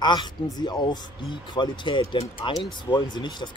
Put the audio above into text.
Achten Sie auf die Qualität, denn eins wollen Sie nicht, das